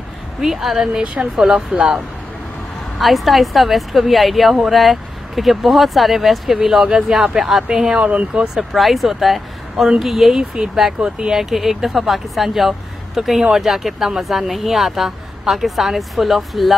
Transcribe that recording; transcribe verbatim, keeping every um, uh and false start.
We are a nation full of love. Aahista Aahista waste को भी idea हो रहा है, क्योंकि बहुत सारे वेस्ट के व्लॉगर्स यहाँ पे आते हैं और उनको सरप्राइज़ होता है और उनकी यही फीडबैक होती है कि एक दफ़ा पाकिस्तान जाओ तो कहीं और जाके इतना मज़ा नहीं आता। Pakistan is full of love.